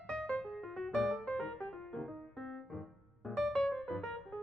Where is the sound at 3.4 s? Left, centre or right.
Centre.